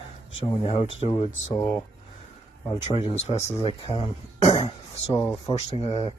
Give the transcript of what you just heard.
showing you how to do it, so I'll try to do as best as I can. So first thing I